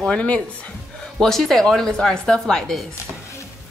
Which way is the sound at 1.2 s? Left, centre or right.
Centre.